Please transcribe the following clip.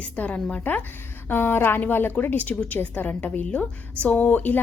ఇస్తారనమాట. రాని వాళ్ళకు కూడా డిస్ట్రిబ్యూట్ చేస్తారంట వీళ్ళు. సో ఇలా.